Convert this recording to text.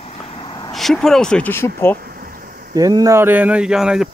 슈퍼라고 써있죠. 슈퍼. 옛날에는 이게 하나 이제.